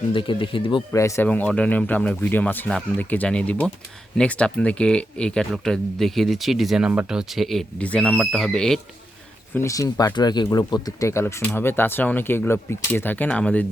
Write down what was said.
আপনাদেরকে দেখিয়ে দিব। প্রাইস এবং অর্ডার নিয়মটা আমরা ভিডিও মাঝখানে আপনাদেরকে জানিয়ে দিব। নেক্সট আপনাদেরকে এই ক্যাটালগটা দেখিয়ে দিচ্ছি। ডিজাইন নাম্বারটা হচ্ছে 8, ডিজাইন নাম্বারটা হবে 8। ফিনিশিং পার্টওয়ার্ক এগুলো প্রত্যেকটাই কালেকশন হবে। তাছাড়া অনেকে এগুলো পিক চেয়ে থাকেন, আমাদের।